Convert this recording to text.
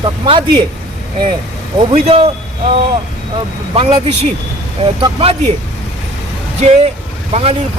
তকমা দিয়ে, অবৈধ বাংলাদেশি তকমা দিয়ে যে বাঙালির।